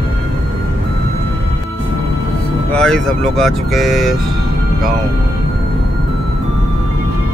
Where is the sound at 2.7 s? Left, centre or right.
Centre.